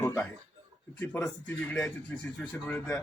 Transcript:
होत आहे. तिथली परिस्थिती वेगळी आहे, तिथली सिच्युएशन वेगळी आहे.